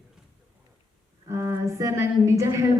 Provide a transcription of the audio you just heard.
Sir, ನಂಗೆ ನಿಜ.